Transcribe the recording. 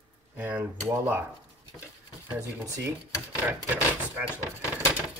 And voila. As you can see, I get a spatula.